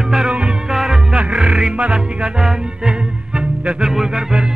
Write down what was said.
Cartas rimadas y galantes desde el vulgar verso.